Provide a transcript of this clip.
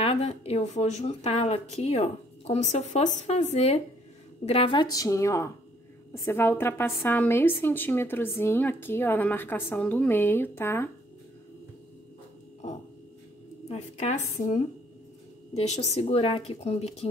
Eu vou juntá-la aqui, ó, como se eu fosse fazer gravatinha, ó. Você vai ultrapassar meio centímetrozinho aqui, ó, na marcação do meio, tá? Ó, vai ficar assim. Deixa eu segurar aqui com o biquinho.